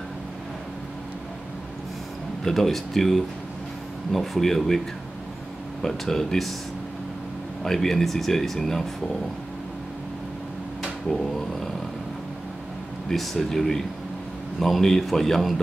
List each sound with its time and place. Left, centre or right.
2.4 s a man's voice: centre
7.6 s speech: centre
11.1 s speech: centre
13.1 s a man's voice: centre